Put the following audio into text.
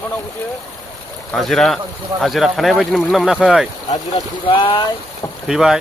हाजिरा थानाय बायदिनो मोनदोंना मोनाखै? हाजिरा थैबाय। थैबाय।